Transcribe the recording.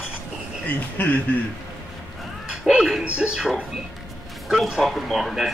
Hey, an assist trophy. Go talk to Martin. That's